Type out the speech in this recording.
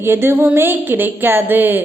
எதுவுமே கிடைக்காது.